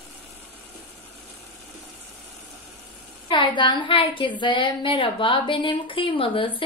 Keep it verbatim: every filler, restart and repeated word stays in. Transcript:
Tekrardan herkese merhaba. Benim kıymalı